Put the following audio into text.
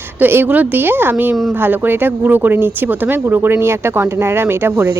তো এগুলো দিয়ে আমি ভালো করে এটা গুঁড়ো করে নিচ্ছি। প্রথমে গুঁড়ো করে নিয়ে একটা কন্টেনারে আমি এটা ভরে।